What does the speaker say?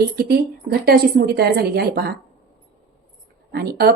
किती घट्ट अशी स्मूदी तयार झालेली आहे पहा. आणि.